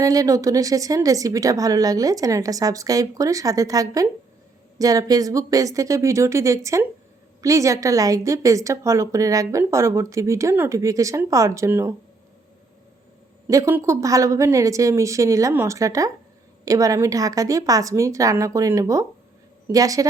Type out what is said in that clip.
চ্যানেলে নতুন এসেছেন, রেসিপিটা ভালো লাগলে চ্যানেলটা সাবস্ক্রাইব করে সাথে থাকবেন। যারা ফেসবুক পেজ থেকে ভিডিওটি দেখছেন, প্লিজ একটা লাইক দিয়ে পেজটা ফলো করে রাখবেন পরবর্তী ভিডিও নোটিফিকেশান পাওয়ার জন্য। দেখুন, খুব ভালোভাবে নেড়েচেড়ে মিশিয়ে নিলাম মশলাটা। এবার আমি ঢাকা দিয়ে 5 মিনিট রান্না করে নেব। গ্যাসের